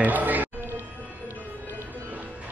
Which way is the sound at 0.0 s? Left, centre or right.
Right.